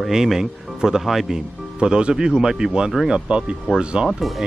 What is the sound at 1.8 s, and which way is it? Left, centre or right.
A man's voice, right.